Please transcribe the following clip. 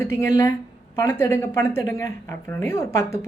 வந்துட்டீங்கல்ல, பணத்தை எடுங்க பணத்தை எடுங்க அப்படின்னு ஒரு 10.